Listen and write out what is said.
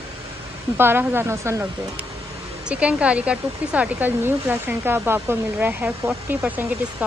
12,990। चिकनकारी का 2 piece article new collection का अब आपको मिल रहा है 40% के डिस्काउंट।